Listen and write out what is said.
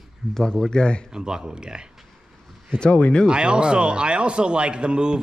Block of wood guy. I'm a block of wood guy. It's all we knew. I also like the move.